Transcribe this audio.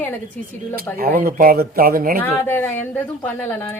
எனக்கு சிசிடிவில பதிவு. அவங்க அதை நினைக்க நான் அதை எந்த இதுவும் பண்ணல. நான்.